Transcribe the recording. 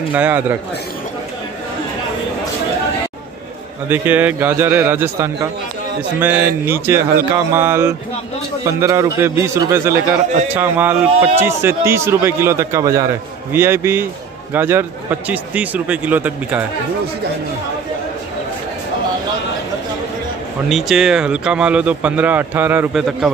नया अदरक। देखिए गाजर है राजस्थान का, इसमें नीचे हल्का माल 15 रुपये 20 रुपये से लेकर अच्छा माल 25 से 30 रुपये किलो तक का बाजार है। वीआईपी गाजर 25-30 रुपये किलो तक बिका है और नीचे हल्का माल हो तो 15-18 रुपये तक का।